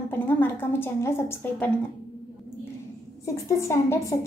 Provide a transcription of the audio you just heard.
பண்ணுங்கள். மறக்காமல் சேனலை சப்ஸ்கிரைப் பண்ணுங்கள். 6th standard.